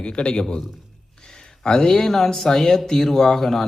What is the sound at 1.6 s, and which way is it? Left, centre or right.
Speech, left.